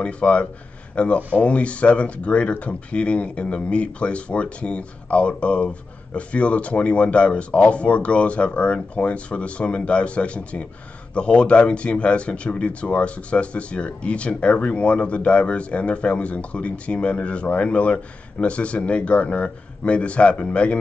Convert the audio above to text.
25, and the only seventh grader competing in the meet placed 14th out of a field of 21 divers. All four girls have earned points for the swim and dive section team. The whole diving team has contributed to our success this year. Each and every one of the divers and their families, including team managers Ryan Miller and assistant Nate Gartner, made this happen. Megan